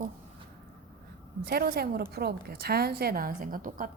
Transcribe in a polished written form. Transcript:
세로셈으로 풀어볼게요. 자연수의 나눗셈과 똑같다.